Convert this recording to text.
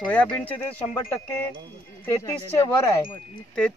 सोयाबीनचे ते 100% 33चे वर आहे. ते.